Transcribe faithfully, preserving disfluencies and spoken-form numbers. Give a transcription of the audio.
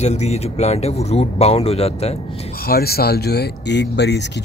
जल्दी ये जो प्लांट है वो रूट बाउंड हो जाता है। हर साल जो है एक बार इसकी।